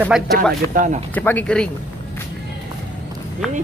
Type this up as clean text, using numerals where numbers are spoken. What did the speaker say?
Cepat, cepat. Getahna, getahna. Cepat kering. Ini.